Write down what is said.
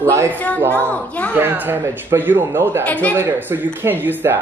Lifelong brain damage, but you don't know that until later, so you can't use that.